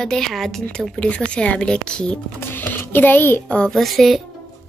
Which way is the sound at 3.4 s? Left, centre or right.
Centre.